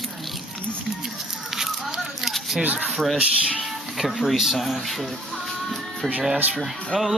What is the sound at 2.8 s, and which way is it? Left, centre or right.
Speech, centre.